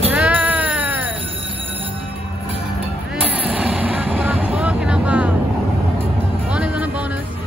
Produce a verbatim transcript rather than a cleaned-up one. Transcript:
Yes. Man, that's what I'm talking about. Bonus on a bonus.